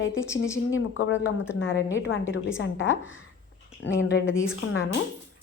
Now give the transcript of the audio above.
అయితే చిన్ని చిన్ని ముక్కబుడకలు అమ్ముతున్నారండి, 20 రూపీస్ అంట. నేను 2 తీసుకున్నాను.